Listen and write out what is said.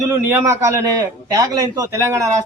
నియామకాలనే tag line తో తెలంగాణ రాష్ట్ర.